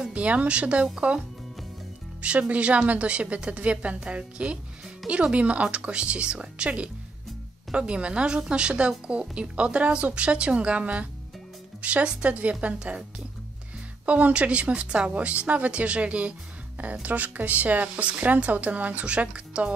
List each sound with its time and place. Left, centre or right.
0.1 s a woman's voice: right
2.2 s a woman's voice: right
14.0 s a woman's voice: right